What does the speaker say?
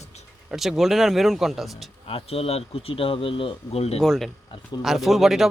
হচ্ছে গোল্ডেন আর maroon contrast. আঁচল আর কুচিটা হবে হলো গোল্ডেন। গোল্ডেন। আর ফুল আর ফুল বডিটা।